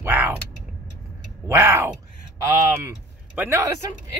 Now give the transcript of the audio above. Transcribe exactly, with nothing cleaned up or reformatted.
Wow. Wow. Um, but no, there's some